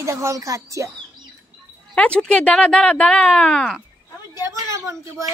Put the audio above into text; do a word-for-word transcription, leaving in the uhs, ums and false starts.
দেখো আমি খাচ্ছি। হ্যাঁ ছুটকে, দাঁড়া দাঁড়া দাঁড়া। আমি দেবো না বোনকে।